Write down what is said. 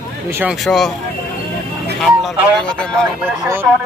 নৃশংস হামলার প্রতিবাদে মানববন্ধন।